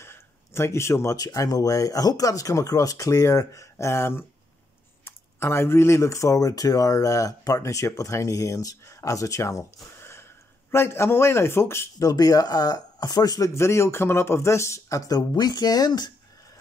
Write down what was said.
Thank you so much. I'm away. I hope that has come across clear. And I really look forward to our partnership with Heinnie Haynes as a channel. Right, I'm away now, folks. There'll be a first look video coming up of this at the weekend.